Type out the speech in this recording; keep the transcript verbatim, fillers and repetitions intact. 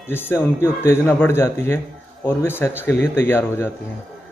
जिससे उनकी उत्तेजना बढ़ जाती है और वे सेक्स के लिए तैयार हो जाती हैं।